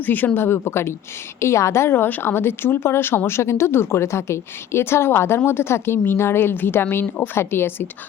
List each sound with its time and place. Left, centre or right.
0.0 s a woman's voice: left